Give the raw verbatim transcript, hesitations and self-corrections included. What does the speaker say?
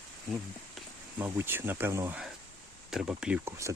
Ну, мабуть, напевно, треба плівку все.